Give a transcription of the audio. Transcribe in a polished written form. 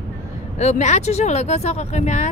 Me ab tsaug zog lawm koj txhob qw qw me ab.